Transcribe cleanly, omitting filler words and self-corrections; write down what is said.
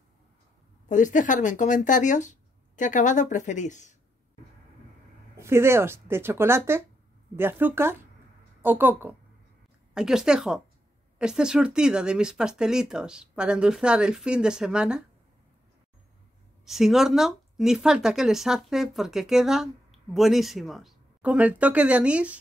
Podéis dejarme en comentarios qué acabado preferís. Fideos de chocolate, de azúcar o coco. Aquí os dejo este surtido de mis pastelitos para endulzar el fin de semana. Sin horno ni falta que les hace porque quedan buenísimos. Con el toque de anís.